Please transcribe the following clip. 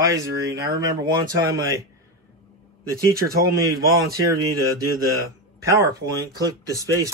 Advisory. And I remember one time the teacher told me, volunteered me to do the PowerPoint, click the space.